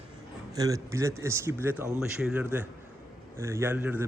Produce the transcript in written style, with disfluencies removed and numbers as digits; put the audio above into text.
Evet, bilet, eski bilet alma şeyleri de yerleri de.